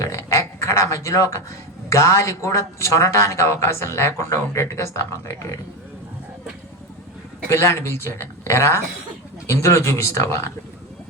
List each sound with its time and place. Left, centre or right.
0.0 s a sound: left
1.9 s speech: left
7.5 s speech: left